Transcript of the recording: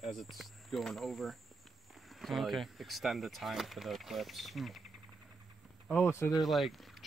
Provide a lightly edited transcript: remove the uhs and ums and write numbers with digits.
As it's going over to like extend the time for the eclipse. Oh, so they're like